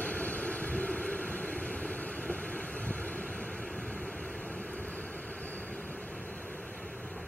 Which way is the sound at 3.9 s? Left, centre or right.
Left.